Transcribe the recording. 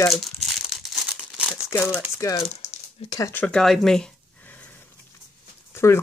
Go. Let's go, let's go. Ketra, guide me through the